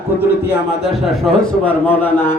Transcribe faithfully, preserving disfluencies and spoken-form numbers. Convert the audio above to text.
কুদরতিয়া মাদ্রাসা সহ সুপার মাওলানা।